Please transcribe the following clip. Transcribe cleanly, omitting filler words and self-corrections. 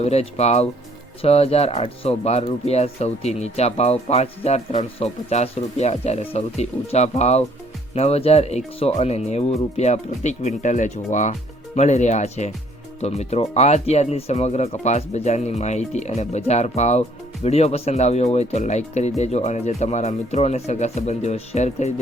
Average ભાવ 6812 રૂપિયા, સૌથી નીચા ભાવ 5350 રૂપિયા, જ્યારે સૌથી ઊંચા ભાવ 9190 રૂપિયા પ્રતિ ક્વિન્ટલે જોવા મળી રહ્યા છે. તો મિત્રો, આ હતી આજની સમગ્ર કપાસ બજારની માહિતી અને બજાર ભાવ. વિડીયો પસંદ આવ્યો હોય તો લાઇક કરી દેજો અને જે તમારા મિત્રો અને સગા સંબંધીઓ શેર કરી.